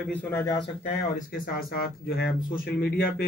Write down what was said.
भी सुना जा सकता है और इसके साथ साथ जो है सोशल मीडिया पे।